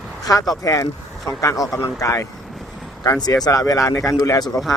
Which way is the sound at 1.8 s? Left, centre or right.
Left.